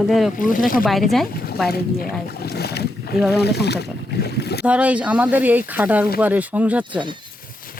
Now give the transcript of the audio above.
আমাদের পুরুষরা সব বাইরে যায়, বাইরে গিয়ে আয় উপার্জন করে। এইভাবে আমাদের সংসার চলে। ধরো এই আমাদের এই খাটার উপরে সংসার চলে।